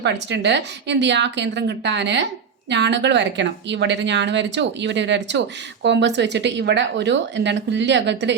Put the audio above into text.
പഠിച്ചിട്ടുണ്ട്. എന്ത് ചെയ്യുക? ആ കേന്ദ്രം കിട്ടാൻ ഞാണുകൾ വരയ്ക്കണം. ഇവിടെ ഒരു ഞാണ് വരച്ചു, ഇവിടെ ഒരു വരച്ചു. കോമ്പസ് വെച്ചിട്ട് ഇവിടെ ഒരു എന്താണ് തുല്യ അകലത്തിൽ.